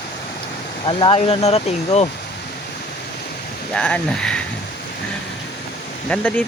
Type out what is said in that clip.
Ang layo na narating ko. Yan. Ganda dito.